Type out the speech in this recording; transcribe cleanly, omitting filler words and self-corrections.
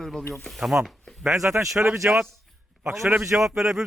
Alıyorum. Tamam. Ben zaten şöyle bir cevap, bak şöyle bir cevap verebilirim.